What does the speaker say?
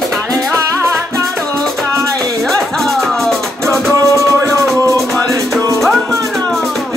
Levanta los caídos. Yo soy Ogunmaleyo. ¿Cómo no?